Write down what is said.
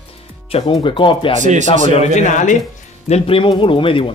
Cioè comunque copia delle tavole originali del primo volume di One.